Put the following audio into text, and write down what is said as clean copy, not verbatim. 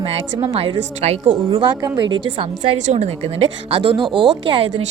Maximum ആ ഒരു strike ഒഴിവാക്കാൻ വേണ്ടിയിട്ട് സംസാരിച്ചുകൊണ്ട് നിൽക്കുന്നുണ്ട്. അതൊന്ന് ഓക്കെ ആയതിനു